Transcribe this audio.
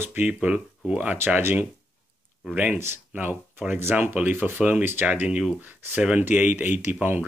People who are charging rents. Now, for example, if a firm is charging you 78, 80 pound.